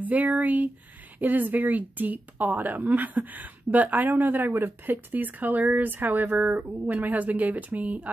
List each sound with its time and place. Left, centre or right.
0.0 s a woman's voice: right